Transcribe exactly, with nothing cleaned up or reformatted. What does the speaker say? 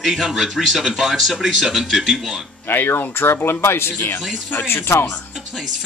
eight hundred, three seven five, seven seven five one. Now you're on treble and bass again. That's your toner. A place for